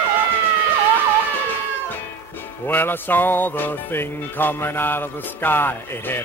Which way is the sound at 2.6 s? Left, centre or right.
Left.